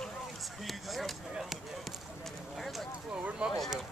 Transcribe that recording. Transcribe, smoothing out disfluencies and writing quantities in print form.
Whoa, where'd my ball go?